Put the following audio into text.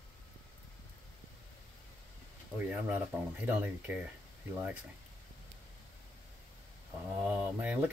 Oh yeah, I'm right up on him. He don't even care. He likes me. Oh man, look.